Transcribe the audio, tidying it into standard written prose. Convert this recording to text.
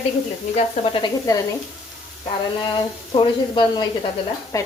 घेतलेत मी, जास्त बटाटा घेतलेला नाही, कारण थोडेसेच बनवायचे आहेत आपल्याला.